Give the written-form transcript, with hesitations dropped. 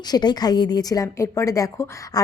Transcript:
সেটাই খাইয়ে দিয়েছিলাম। এরপরে দেখো।